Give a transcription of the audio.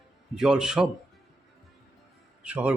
জল সব শহর।